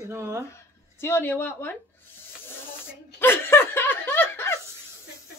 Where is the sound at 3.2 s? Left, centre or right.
Left.